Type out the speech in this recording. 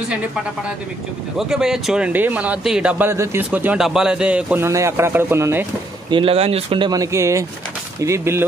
చూసండి పటపట అయితే మీకు చూపించాను. ఓకే భయ్య, చూడండి మనం అయితే ఈ డబ్బాలు అయితే తీసుకొచ్చాము. డబ్బాలు అయితే కొన్ని ఉన్నాయి, అక్కడక్కడ కొన్ని ఉన్నాయి. దీంట్లో కానీ చూసుకుంటే మనకి ఇది బిల్లు.